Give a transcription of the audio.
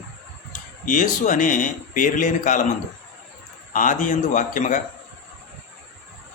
యేసు అనే పేరులేని కాలమందు ఆదియందు వాక్యముగా.